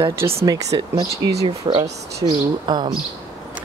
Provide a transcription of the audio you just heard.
That just makes it much easier for us to